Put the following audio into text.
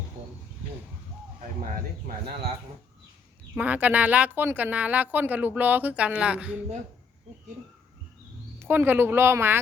คนนู่นใครมาดิหมาน่ารักมั้ย หมาก็น่ารักคนก็น่ารักคนก็รูปหล่อคือกันล่ะ กินเลยกิน คนก็รูปหล่อหมา